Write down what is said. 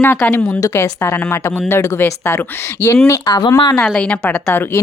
కానీ ముందుకేస్తారనమాట, ముందడుగు వేస్తారు. ఎన్ని అవమానాలైనా పడతారు.